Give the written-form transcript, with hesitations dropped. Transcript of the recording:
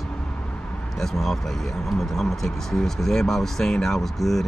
That's when I was like, yeah, I'm gonna take it serious, because everybody was saying that I was good.